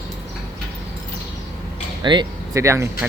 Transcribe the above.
อันนี้เสร็จยังนี่?